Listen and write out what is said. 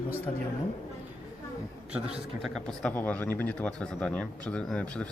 Stadionu? Przede wszystkim taka podstawowa, że nie będzie to łatwe zadanie. Przede